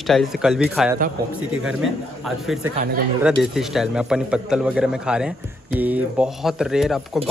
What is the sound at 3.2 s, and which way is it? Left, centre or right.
Speech, centre.